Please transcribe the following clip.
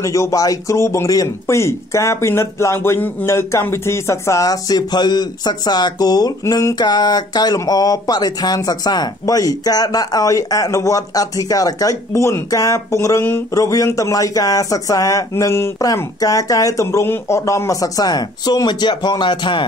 នយោបាយគ្រូបង្រៀន2ការពិនិត្យឡើងវិញនៅកម្មវិធីសិក្សាសៀវភៅសិក្សាគោលនិងការកែលម្អបរិស្ថានសិក្សា3ការដាក់ឲ្យអនុវត្តអធិការកិច្ច4ការពង្រឹងរវាងតម្លៃការសិក្សានិង5ការកែទម្រង់ឧត្តមសិក្សា។ សូមបញ្ជាក់ផងដែរថា